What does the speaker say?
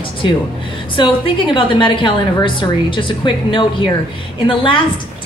Too. So thinking about the Medi-Cal anniversary, just a quick note here. In the last